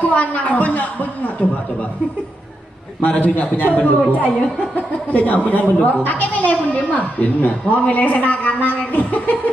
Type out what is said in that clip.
Ana'. Banyak, banyak. Coba, coba. Mara nya' bânnya' pendukung. Ayo. Nya' bânnya' pendukung. Oh, kakè mèlè pun dimma? Ini. Oh, mèlè sè na'-kana' kakè.